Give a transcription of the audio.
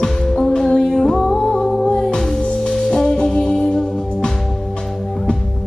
Although you always failed.